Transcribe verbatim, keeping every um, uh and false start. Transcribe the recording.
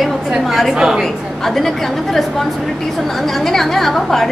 ഒക്കെ ഇത് മാറിപ്പോയി. അതിനൊക്കെ അങ്ങനത്തെ റെസ്പോൺസിബിലിറ്റീസ് ഒന്നും അങ്ങ- അങ്ങനെ അങ്ങനെ ആവാൻ പാടില്ല.